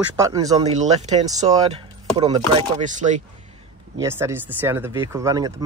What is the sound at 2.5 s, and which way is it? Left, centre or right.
Chopping, centre.